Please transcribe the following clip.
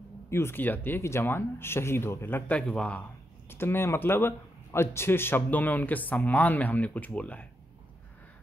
Use की जाती है कि जवान शहीद हो गए। लगता है कि वाह, कितने मतलब अच्छे शब्दों में उनके सम्मान में हमने कुछ बोला है।